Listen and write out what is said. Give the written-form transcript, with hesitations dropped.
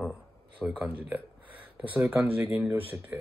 うん。そういう感じで。で、そういう感じで減量してて。